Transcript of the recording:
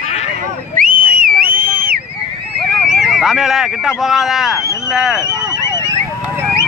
சாமியால கிட்ட போகாத, நில்லு.